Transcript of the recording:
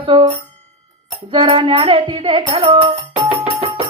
जरा ज्ञानेती देखलो।